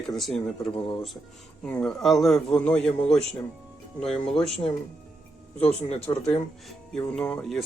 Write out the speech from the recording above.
Насіння не перемололося. Але воно є молочним. Воно є молочним, зовсім не твердим, і воно є.